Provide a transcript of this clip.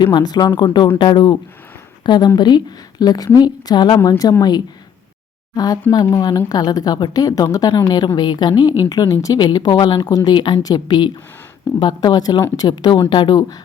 మనసులో అనుకుంటూ ఉంటాడు. కాదంబరి, లక్ష్మి చాలా మంచి అమ్మాయి, ఆత్మాభిమానం కలదు కాబట్టి దొంగతనం నేరం వేయగానే ఇంట్లో నుంచి వెళ్ళిపోవాలనుకుంది అని చెప్పి భక్తవచలం చెప్తూ ఉంటాడు.